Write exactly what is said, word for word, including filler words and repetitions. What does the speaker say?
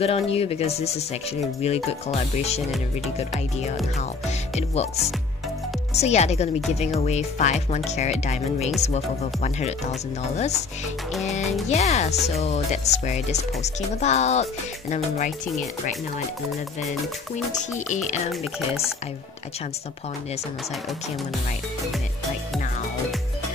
Good on you, because this is actually a really good collaboration and a really good idea on how it works. So yeah, they're gonna be giving away five one carat diamond rings worth over one hundred thousand dollars. And yeah, so that's where this post came about. And I'm writing it right now at eleven twenty A M because I, I chanced upon this and I was like, okay, I'm gonna write on it right now.